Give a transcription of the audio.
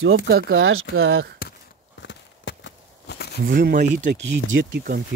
Все в какашках. Вы мои такие детки конфеты.